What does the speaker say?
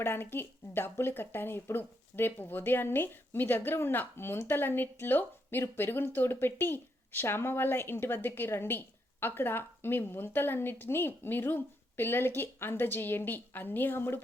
ఇవ్వడానికి డబ్బులు కట్టాను. ఇప్పుడు రేపు ఉదయాన్నే మీ దగ్గర ఉన్న ముంతలన్నిటిలో మీరు పెరుగును తోడుపెట్టి శ్యామ వాళ్ళ ఇంటి వద్దకి రండి. అక్కడ మీ ముంతలన్నిటినీ మీరు పిల్లలకి అందజేయండి. అన్నీ అమ్ముడు.